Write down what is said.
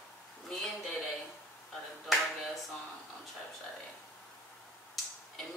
Me and Day Day got a dog ass song on Trap Sade. And